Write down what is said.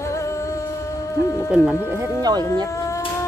Cần mắn hết nhoi con nhé.